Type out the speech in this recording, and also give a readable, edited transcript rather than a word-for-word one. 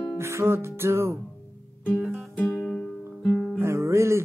Before the door. I really.